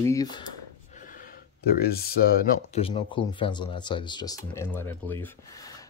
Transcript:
Believe there is, no, there's no cooling fans on that side. It's just an inlet, I believe.